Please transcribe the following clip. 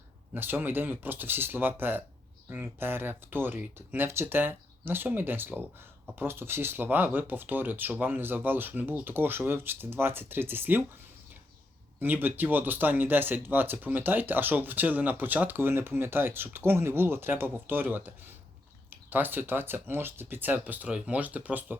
На сьомий день ви просто всі слова перевторюєте. Не вчите на сьомий день слово, а просто всі слова ви повторюєте, щоб вам не забувало, щоб не було такого, що ви вчите 20-30 слів, ніби ті от останні 10-20 пам'ятаєте, а що вчили на початку, ви не пам'ятаєте. Щоб такого не було, треба повторювати. Та ситуація, можете під себе построїти, можете просто.